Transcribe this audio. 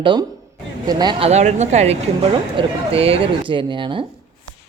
പിന്നെ അതവിടെ ഇരുന്ന് കഴിക്കുമ്പോഴും ഒരു പ്രത്യേക രുചി തന്നെയാണ്.